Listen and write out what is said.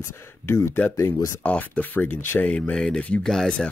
Dude, that thing was off the friggin' chain, man. If you guys have